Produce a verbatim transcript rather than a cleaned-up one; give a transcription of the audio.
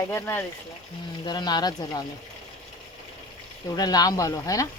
Tiger नाही दिसला. हम्म, जरा नाराज झालो आम्ही, एवढा लांब आलो आहे ना.